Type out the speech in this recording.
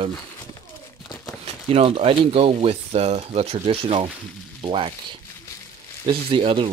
You know, I didn't go with the traditional black. This is the other